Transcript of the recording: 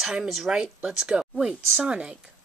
Time is right, let's go. Wait, Sonic.